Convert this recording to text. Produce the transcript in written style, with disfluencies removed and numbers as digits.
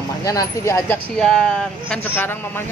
Mamahnya nanti diajak siang. Kan sekarang mamahnya.